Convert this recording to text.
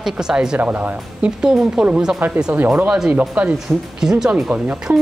Particle size라고 나와요. 입도 분포를 분석할 때 있어서 여러 가지 몇 가지 기준점이 있거든요.